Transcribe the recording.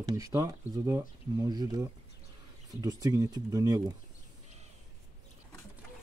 Неща, за да може да достигнете до него.